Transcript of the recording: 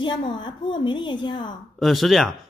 钱吗？俺婆婆没那些钱啊。是这样，